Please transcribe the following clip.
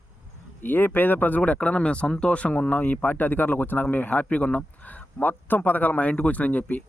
ఏ పేద ప్రజలు కూడా ఎక్కడైనా మేము సంతోషంగా ఉన్నాం, ఈ పార్టీ అధికారంలోకి వచ్చినాక మేము హ్యాపీగా ఉన్నాం, మొత్తం పథకాలు మా ఇంటికి వచ్చినాయని చెప్పి.